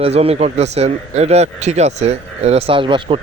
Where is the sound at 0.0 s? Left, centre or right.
Right.